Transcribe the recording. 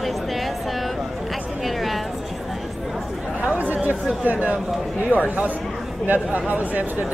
Lives there, so I can get around. It's nice. How is it different than New York? How is Amsterdam?